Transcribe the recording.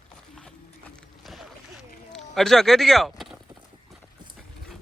അടിച്ചോ, കേറ്റിക്കോ.